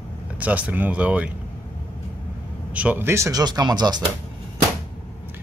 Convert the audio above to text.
Let's just remove the oil. So this exhaust cam adjuster